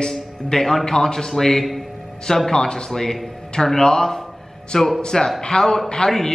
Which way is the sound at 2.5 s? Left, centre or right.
Left.